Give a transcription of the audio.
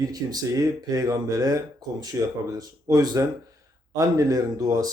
Bir kimseyi peygambere komşu yapabilir. O yüzden annelerin duası.